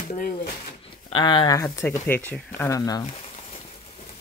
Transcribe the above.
Blew it. I have to take a picture. I don't know.